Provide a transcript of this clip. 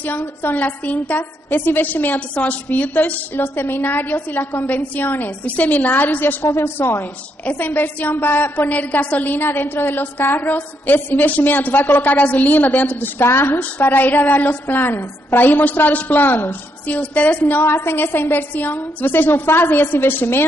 Son las cintas, Esse investimento são as fitas, los seminarios y las convenciones. Os seminários e as convenções. Esa inversión va a poner gasolina dentro de los carros Esse investimento vai colocar gasolina dentro dos carros para ir a dar los planes. Para ir mostrar os planos. Si ustedes no hacen esa inversión, Se vocês não fazem esse investimento,